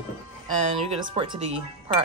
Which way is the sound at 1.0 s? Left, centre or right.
Centre.